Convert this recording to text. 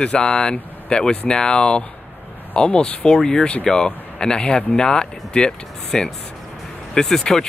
Is on that was now almost 4 years ago, and I have not dipped since. This is Coach.